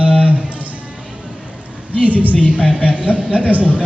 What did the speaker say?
24 8 8แล้วแต่สูตรนะ